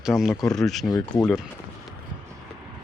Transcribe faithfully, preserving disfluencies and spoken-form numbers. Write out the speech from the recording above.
Темно-коричневий колір.